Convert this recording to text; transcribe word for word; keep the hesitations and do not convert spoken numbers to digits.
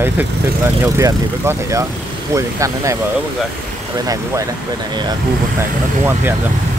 Đấy, thực sự là nhiều tiền thì mới có thể uh, mua những căn thế này mà ở mọi người. Bên này cũng vậy đây, bên này uh, khu vực này nó cũng hoàn thiện rồi.